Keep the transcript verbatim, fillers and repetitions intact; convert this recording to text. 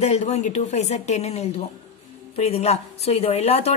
எழுதுவோம், இங்கே two five sir டென்னு எழுதுவோம். புரியுதுங்களா? ஸோ இதோ எல்லாத்தோட.